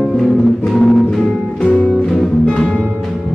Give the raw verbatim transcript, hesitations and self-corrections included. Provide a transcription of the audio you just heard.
(no speech)